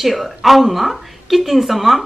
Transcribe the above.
Şey alma. Gittiğin zaman.